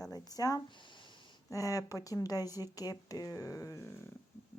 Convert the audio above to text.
Лиця. Потім Daisy Cape.